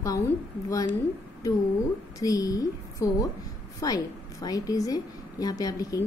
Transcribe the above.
Count 1 2 3 4 5, 5 trees है। यहाँ पे आप लिखेंगे।